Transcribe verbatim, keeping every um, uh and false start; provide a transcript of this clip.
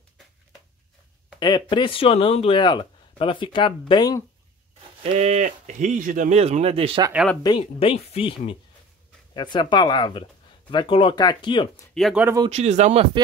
é, pressionando ela, para ela ficar bem é, rígida mesmo, né? Deixar ela bem, bem firme. Essa é a palavra. Vai colocar aqui, ó. E agora eu vou utilizar uma ferramenta.